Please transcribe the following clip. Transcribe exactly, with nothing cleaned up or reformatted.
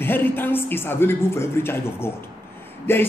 Inheritance is available for every child of God. There is.